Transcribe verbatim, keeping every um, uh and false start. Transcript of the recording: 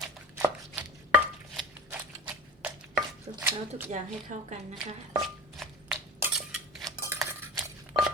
คลุกเคล้าทุกอย่างให้เข้ากันนะคะ